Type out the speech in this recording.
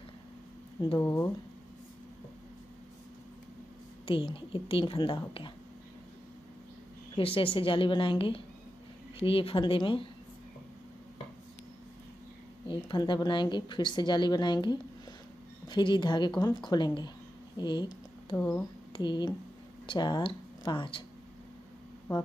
2 3, ये 3 फंदा हो गया। फिर से ऐसे जाली बनाएंगे, फिर ये फंदे में एक फंदा बनाएंगे, फिर से जाली बनाएंगे, फिर ये धागे को हम खोलेंगे। 1 2 3 4 5।